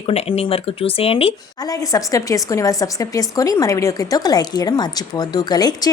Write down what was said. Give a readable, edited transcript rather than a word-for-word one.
Ending వరకు చూసేయండి. అలాగే సబ్స్క్రైబ్ చేసుకుని వారు సబ్స్క్రైబ్ చేసుకొని మన వీడియోకి అయితే ఒక లైక్ ఇవ్వడం మర్చిపోవద్దు. ఒక లైక్.